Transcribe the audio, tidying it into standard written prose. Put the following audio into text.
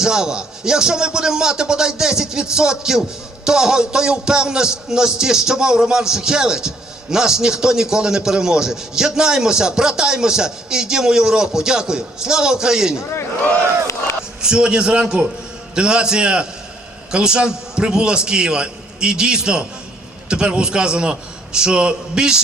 Держава. Якщо ми будемо мати бодай 10% тої впевненості, що мав Роман Шухевич, нас ніхто ніколи не переможе. Єднаймося, братаймося і йдімо в Європу. Дякую. Слава Україні! Сьогодні зранку делегація калушан прибула з Києва. І дійсно, тепер було сказано, що більше.